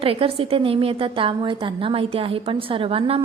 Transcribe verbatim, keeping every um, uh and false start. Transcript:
Trekkers इथे नेहमी येतात, त्यामुळे त्यांना माहिती आहे, पण सर्वांना.